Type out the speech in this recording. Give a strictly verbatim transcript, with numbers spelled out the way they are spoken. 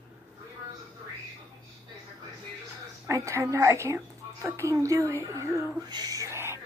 I timed out. I can't fucking do it, you shit.